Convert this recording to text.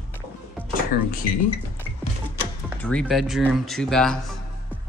Turnkey, 3 bedroom, 2 bath.